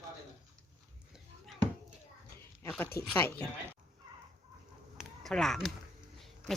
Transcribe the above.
เอากะทิใส่กัน ข้าวหลาม ไม่